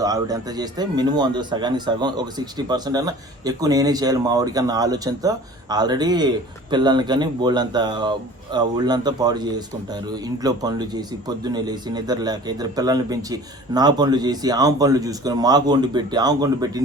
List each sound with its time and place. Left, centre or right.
0.0 s speech: centre